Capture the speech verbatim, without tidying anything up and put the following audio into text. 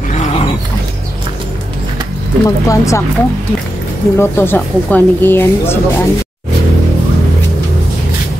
Magkuan sa ako. Niluto sa ko kuan ni Gian sa daan.